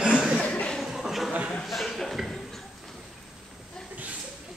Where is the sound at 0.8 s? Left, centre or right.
Centre.